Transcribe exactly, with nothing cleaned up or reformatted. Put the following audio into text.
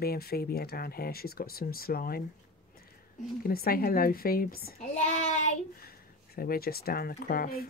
Me and Phoebe are down here. She's got some slime. I'm gonna say hello, Phoebes. Hello. So we're just down the craft.